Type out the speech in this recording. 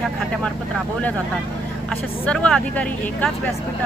ह्या खात्यामार्फत राबवल्या जातात. असे सर्व अधिकारी एकाच व्यासपीठावर.